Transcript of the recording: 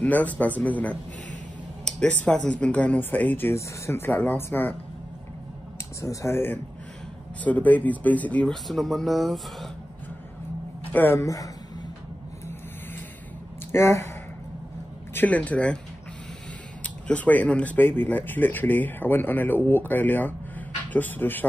Nerve spasm, isn't it? This spasm's been going on for ages, since like last night. So it's hurting. So the baby's basically resting on my nerve. Yeah, chilling today. Just waiting on this baby, like literally. I went on a little walk earlier just to the